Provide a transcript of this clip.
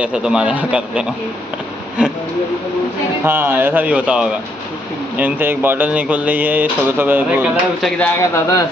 जैसे तुम्हारे यहाँ करते हो। हाँ, ऐसा भी होता होगा। इनसे एक बॉटल नहीं खुल रही है, ये सुबह सुबह। कलर उचक जाएगा दादा।